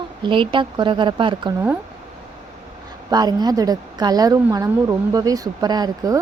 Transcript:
லைட்டாக கொரகொரப்பாக இருக்கணும். பாருங்கள், அதோட கலரும் மணமும் ரொம்பவே சூப்பராக இருக்குது.